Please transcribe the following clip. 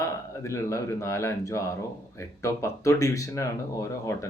അതിലുള്ള ഒരു 4, 5, 6, 8, 10 ഡിവിഷനാണ് ഓരോ ഹോട്ടലിനും.